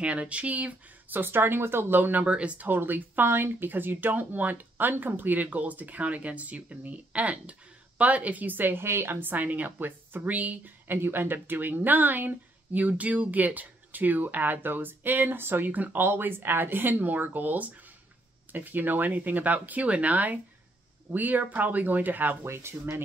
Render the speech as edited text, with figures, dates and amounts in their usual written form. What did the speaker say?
Can achieve. So starting with a low number is totally fine because you don't want uncompleted goals to count against you in the end. But if you say, hey, I'm signing up with 3 and you end up doing 9, you do get to add those in. So you can always add in more goals. If you know anything about Q and I, we are probably going to have way too many.